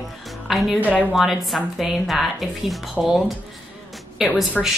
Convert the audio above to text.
I knew that I wanted something that if he pulled, it was for